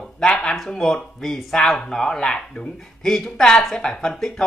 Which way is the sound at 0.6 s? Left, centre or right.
Centre.